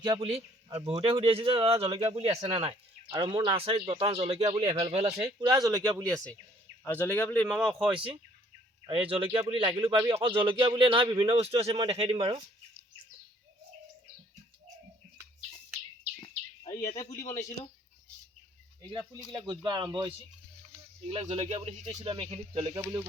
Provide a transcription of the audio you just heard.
জলকীয়া পুলি। আৰু বহুতে সুধি আছে যে দাদা, জলকীয়া পুলি আছে নে নাই? আৰু মোৰ নাৰ্চাৰীত বৰ্তমান জলকীয়া পুলি এভেইলেবল আছে, পূৰা জলকীয়া পুলি আছে। আৰু জলকীয়া পুলি ইমান ওখ হৈছে। আৰু এই জলকীয়া পুলি লাগিলেও পাবি। অকল জলকীয়া বুলিয়ে নহয়, বিভিন্ন বস্তু আছে, মই দেখাই দিম বাৰু। আৰু ইয়াতে পুলি বনাইছিলোঁ, এইবিলাক পুলিবিলাক গজিব আৰম্ভ হৈছে। এইবিলাক জলকীয়া পুলি সিঁচিছিলোঁ আমি এইখিনিত জলকীয়া পুলিও।